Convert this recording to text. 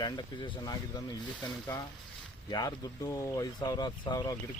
Land acquisition ಆಗಿದ್ರೂ ಇಲ್ಲಿ ತನಕ ಯಾರು ದುಡ್ಡು 5,000 10,000 ಗಿಡಕ್ಕೆ.